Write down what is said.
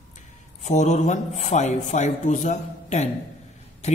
4 और 1 5, 5 2 ज़ा 10।